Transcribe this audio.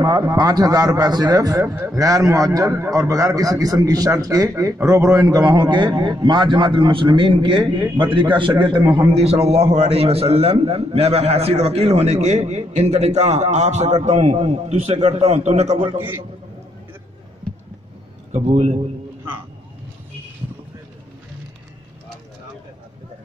5000 रुपए सिर्फ गैर मुअज्जल और बगैर किसी किस्म की शर्त के रूबरू इन गवाहों के मा जमातुल मुस्लिमीन के बतरीका शरीयत मुहम्मदी सल्लल्लाहु अलैहि वसल्लम मैं बहैसियत वकील होने के इनका निकाह आपसे करता हूँ, तुझसे करता हूँ, तूने कबूल की? कबूल। हाँ।